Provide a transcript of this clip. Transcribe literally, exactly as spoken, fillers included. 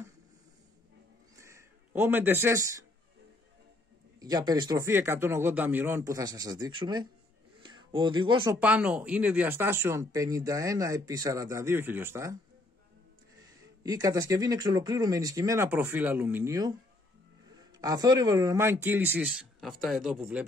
Ο μεντεσές για περιστροφή εκατόν ογδόντα μοιρών που θα σας δείξουμε. Ο οδηγός ο πάνω είναι διαστάσεων πενήντα ένα επί σαράντα δύο χιλιοστά. Η κατασκευή είναι εξ ολοκλήρου με ενισχυμένα προφίλ αλουμινίου. Αθόρυβο ρημάν κύλησης, αυτά εδώ που βλέπετε.